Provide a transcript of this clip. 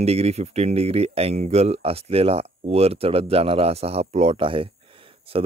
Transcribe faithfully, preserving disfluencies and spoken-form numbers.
Degree fifteen degree angle असलेला वर चढत जाणारा असा हा प्लॉट आहे.